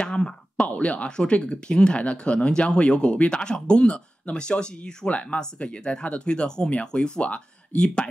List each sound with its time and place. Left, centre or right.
0.0 s speech: left
0.7 s speech: left
1.0 s speech: left